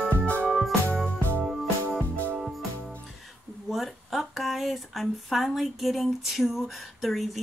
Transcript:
What up, guys? I'm finally getting to the review.